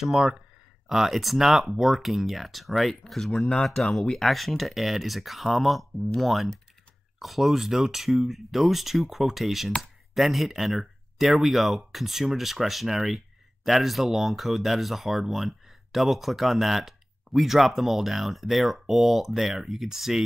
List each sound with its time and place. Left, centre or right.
0.0 s speech: centre
3.3 s speech: centre
4.2 s speech: centre